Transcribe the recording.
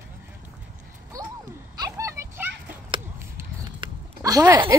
Ooh, I found a cat. What?